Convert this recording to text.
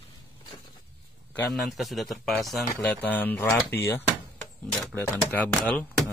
Kan nanti sudah terpasang kelihatan rapi ya, tidak kelihatan kabal.